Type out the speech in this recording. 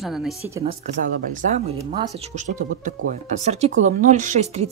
Наносить, она сказала, бальзам или масочку, что-то вот такое. С артикулом 0630.